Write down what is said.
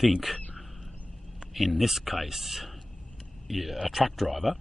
Think, in this case, a truck driver.